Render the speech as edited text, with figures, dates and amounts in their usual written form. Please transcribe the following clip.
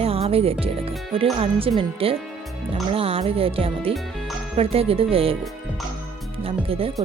ആവി കയറ്റിയെടുക്കാം. ഒരു 5 മിനിറ്റ് നമ്മൾ ആവി കയറ്റിയാൽ മതി. അപ്പോഴത്തേക്കിത് വേവും. നമുക്കിത്.